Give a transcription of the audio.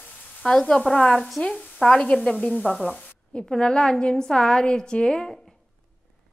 அதுக்கப்புறம் அரைச்சி தாளிக்கிறது எப்படின்னு பார்க்கலாம். இப்போ நல்லா 5 நிமிஷம் ஆறிடுச்சு.